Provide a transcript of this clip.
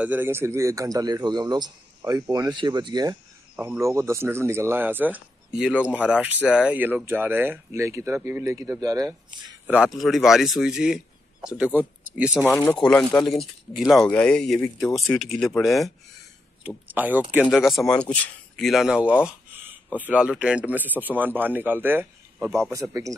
लेकिन फिर भी 1 घंटा लेट हो गए हम लोग। अभी 5:45 बज गए हैं और हम लोगों को 10 मिनट में निकलना है यहाँ से। ये लोग महाराष्ट्र से आए, ये लोग जा रहे हैं लेह की तरफ, ये भी लेह की तरफ जा रहे हैं। रात में थोड़ी बारिश हुई थी तो देखो ये सामान हमने खोला नहीं था लेकिन गीला हो गया ये भी देखो सीट गीले पड़े हैं। तो I hope के अंदर का सामान कुछ गीला ना हुआ हो। और फिलहाल तो टेंट में से सब सामान बाहर निकालते हैं और वापस से पैकिंग।